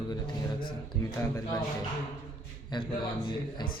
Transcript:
করে থেকে রাখছে, তুমি তাড়াতাড়ি বাড়িতে আও। এরপরে আমি আইছি।